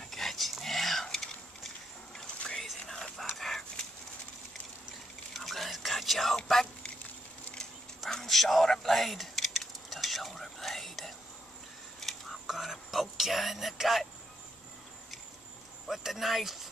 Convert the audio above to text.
I got you now. You crazy motherfucker. I'm gonna cut you open from shoulder blade to shoulder blade. I'm gonna poke you in the gut with the knife.